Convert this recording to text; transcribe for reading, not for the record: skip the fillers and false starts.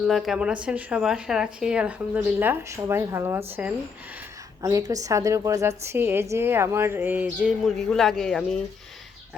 কেমন আছেন সবাই? আশা রাখি আলহামদুলিল্লাহ সবাই ভালো আছেন। আমি একটু ছাদের উপরে যাচ্ছি। এই যে আমার এই যে মুরগিগুলো আগে আমি